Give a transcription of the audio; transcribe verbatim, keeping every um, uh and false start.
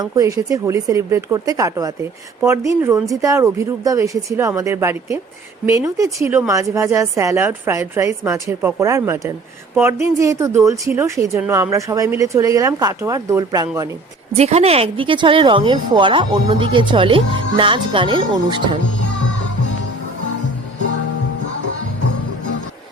এসেছে হোলি সেলিব্রেট করতে কাটোয়াতে। পরদিন রঞ্জিতা আর অভিরূপদাও এসেছিল আমাদের বাড়িতে। মেনুতে ছিল মাছ ভাজা, salad, fried rice, মাছের পকোড়া আর মাটন। পরদিন যেহেতু দোল ছিল, সেই জন্য আমরা সবাই মিলে চলে গেলাম কাটোয়ার দোল প্রাঙ্গণে, যেখানে একদিকে চলে রঙের ফোয়ারা, অন্যদিকে চলে নাচ গানের অনুষ্ঠান।